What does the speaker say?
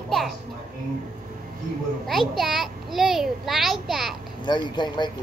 That. Like that. Like that. No, you can't make your.